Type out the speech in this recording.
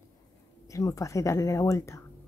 Es muy fácil darle la vuelta.